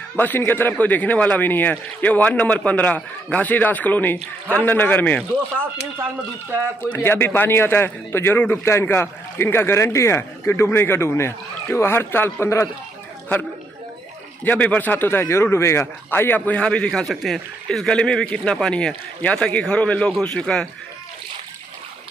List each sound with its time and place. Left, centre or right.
0.5 s a man's voice: left
7.0 s a man's voice: left
14.4 s speech: centre